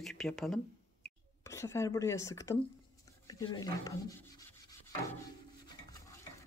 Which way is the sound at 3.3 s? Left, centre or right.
Centre.